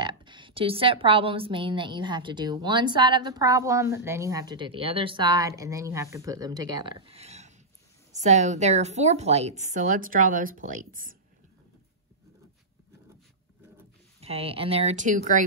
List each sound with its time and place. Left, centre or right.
0.0 s a woman's voice: centre
14.2 s a woman's voice: centre